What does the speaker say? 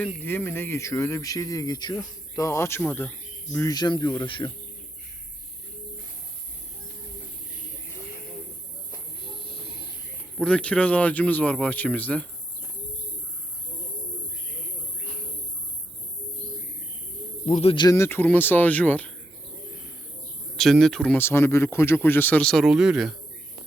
Diye mi ne geçiyor? Öyle bir şey diye geçiyor. Daha açmadı. Büyüyeceğim diye uğraşıyor. Burada kiraz ağacımız var bahçemizde. Burada cennet hurması ağacı var. Cennet hurması hani böyle koca koca sarı sarı oluyor ya.